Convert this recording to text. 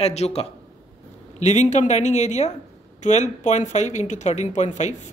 At Joka. Living cum dining area 12.5 into 13.5.